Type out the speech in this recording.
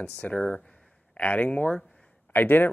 Consider adding more. I didn't.